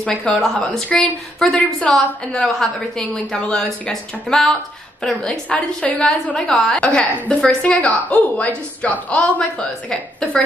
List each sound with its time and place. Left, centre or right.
0.0 s a woman's voice: centre
2.6 s a woman's voice: centre
5.5 s a woman's voice: centre